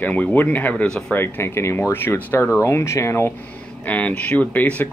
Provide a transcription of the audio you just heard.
And we wouldn't have it as a frag tank anymore. She would start her own channel, and she would basically